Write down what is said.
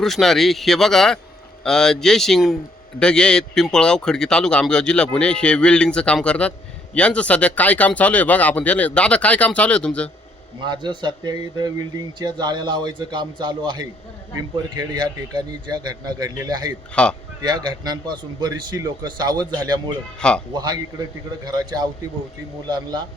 कृष्णारी हे बघा, जयसिंग ढगे आहेत, पिंपळगाव खडकी, तालुका आंबेगाव, जिल्हा पुणे. हे वेल्डिंगचं काम करतात. यांचं सध्या काय काम चालू आहे बघा आपण त्याने. दादा, काय काम चालू आहे तुमचं? माझं सध्या इथं वेल्डिंगच्या जाळ्या लावायचं काम चालू आहे. पिंपरखेड ह्या ठिकाणी ज्या घटना घडलेल्या आहेत, त्या घटनांपासून बरीचशी लोक सावध झाल्यामुळं वाहक इकडे तिकडे घराच्या अवतीभोवती मुलांना.